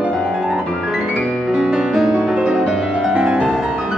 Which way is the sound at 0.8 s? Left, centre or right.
Centre.